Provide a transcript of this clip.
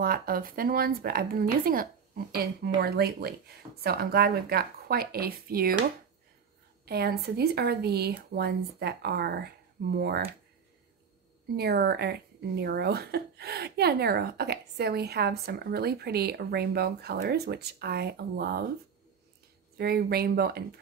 Lot of thin ones, but I've been using it in more lately. So I'm glad we've got quite a few. And so these are the ones that are more narrow. Yeah, narrow. Okay, so we have some really pretty rainbow colors, which I love. It's very rainbow and